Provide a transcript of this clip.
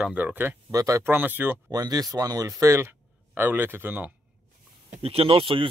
Come there, okay? But I promise you, when this one will fail, I will let you know. You can also use